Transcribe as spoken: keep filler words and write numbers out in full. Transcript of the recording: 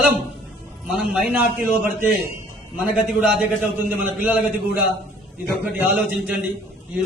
మనం మైనార్టీలో పడితే మన గతి కూడా అదే గతి అవుతుంది, మన పిల్లల గతి కూడా. ఇదొక్కటి ఆలోచించండి. ఈ.